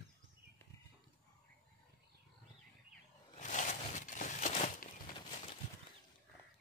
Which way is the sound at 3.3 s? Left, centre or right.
Left.